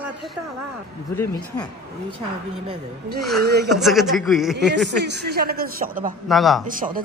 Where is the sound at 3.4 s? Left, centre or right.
Right.